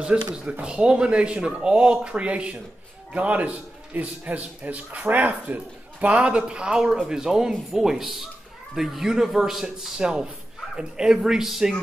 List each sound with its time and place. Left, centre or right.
0.3 s a man's voice: centre